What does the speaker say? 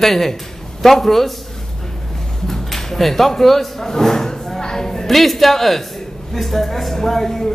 Tanya saya, Tom Cruise. Hey, Tom Cruise, please tell us. Please tell us why you.